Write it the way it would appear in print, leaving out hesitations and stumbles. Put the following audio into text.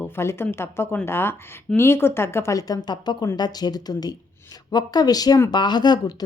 ఫలితం తప్పకుండా, నీకు తగ్గ ఫలితం తప్పకుండా చేరుతుంది. ఒక్క విషయం బాగా గుర్తు.